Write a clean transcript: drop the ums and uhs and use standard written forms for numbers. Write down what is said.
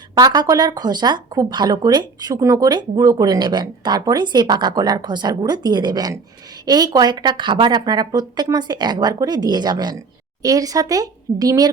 পাকা কলার খোসা খুব ভালো করে শুকনো করে গুঁড়ো করে নেবেন, তারপরে সেই পাকা কলার খোসার গুঁড়ো দিয়ে দেবেন। এই কয়েকটা খাবার আপনারা প্রত্যেক মাসে একবার করে দিয়ে যাবেন। এর সাথে ডিমের।